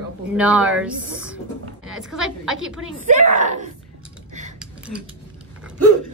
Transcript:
NARS. It's because I keep putting Sarah!